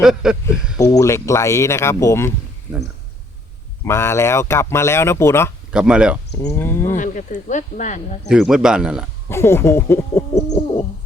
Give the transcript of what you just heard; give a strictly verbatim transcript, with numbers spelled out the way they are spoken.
ปูเหล็กไหลนะครับผม นั่นน่ะ มาแล้วกลับมาแล้วนะปู่เนาะ กลับมาแล้ว อืม มันก็ถือเบิดบ้านว่าซั่น ถือเมื่อบ้านนั่นล่ะ โอ้โห